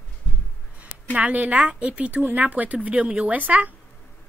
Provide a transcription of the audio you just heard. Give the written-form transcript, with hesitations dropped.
N ale la, epi tou, n ap wè tout videyo m yo, wè sa?